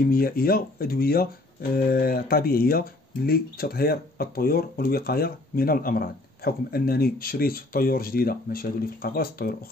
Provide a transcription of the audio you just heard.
كيميائية وادوية طبيعية لتطهير الطيور والوقاية من الأمراض. بحكم انني شريت طيور جديدة، ماشي هادو اللي في القفص، طيور.